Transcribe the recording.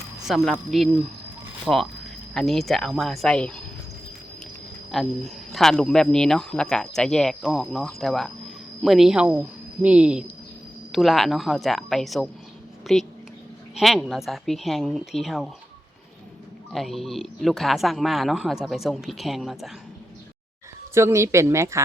สำหรับดินเพาะอันนี้จะเอามาใส่ อันถาดหลุมแบบนี้เนาะแล้วก็จะแยกออกเนาะแต่ว่า มื้อนี้เรามี ธุระเนาะเราจะไปส่งพริก แห้งเนาะจ้ะพริกแห้งที่เรา ลูกค้าสั่งมาเนาะเราจะไปส่งพริกแห้งเนาะจ้ะ ช่วงนี้เป็นแม่ค้า